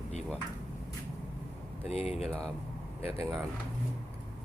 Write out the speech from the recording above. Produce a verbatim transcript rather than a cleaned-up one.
ดีกว่า ตอนนี้เวลาแล้วแต่งาน